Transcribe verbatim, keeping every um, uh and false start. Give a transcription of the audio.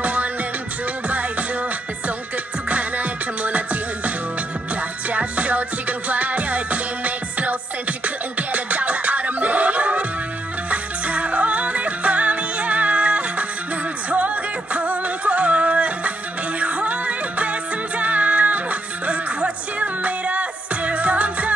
One and two by two 내 손끝 툭 하나에 다 무너지는 중 가짜 쇼 지금 화려했지. Makes no sense, you couldn't get a dollar out of me. 자, 오늘 밤이야. 난 독을 품은 꽃 네 혼을 뺏은 다음. Look what you made us do. 점점.